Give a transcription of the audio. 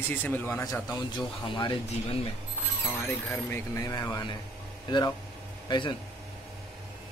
किसी से मिलवाना चाहता हूँ जो हमारे जीवन में, हमारे घर में एक नए मेहमान है। इधर आओ टाइसन।